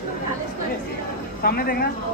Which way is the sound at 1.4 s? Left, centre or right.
Left.